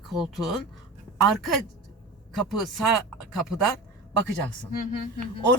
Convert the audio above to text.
Koltuğun arka kapı, sağ kapıdan bakacaksın.